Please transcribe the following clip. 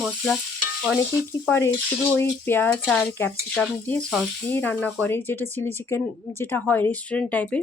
মশলা অনেকেই কী করে, শুধু ওই পেঁয়াজ আর ক্যাপসিকাম দিয়ে সস দিয়েই রান্না করে, যেটা চিলি চিকেন যেটা হয় রেস্টুরেন্ট টাইপের।